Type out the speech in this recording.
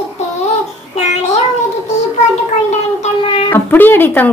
நானே உங்களுக்கு டீ போட்டு கொண்டு வந்துட்டேம்மா. அப்படியாடி தங்கம்.